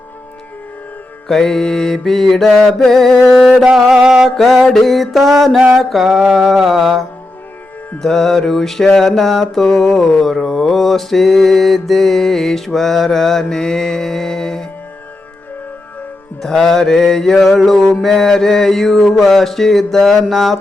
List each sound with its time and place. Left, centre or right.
1.3 s mantra: centre
4.0 s music: centre
4.4 s mantra: centre
6.2 s a sound: centre
6.7 s mantra: centre
7.9 s mantra: centre
16.4 s mantra: centre